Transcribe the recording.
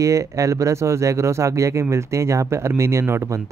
ये एल्ब्रस और जैग्रोस आगे जाके मिलते हैं जहाँ पे अर्मेनियन not बनता है।